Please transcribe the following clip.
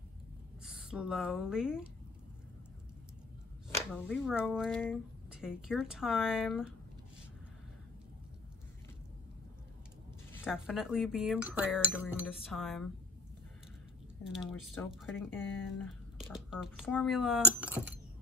Slowly, slowly rolling. Take your time. Definitely be in prayer during this time. And then we're still putting in our herb formula.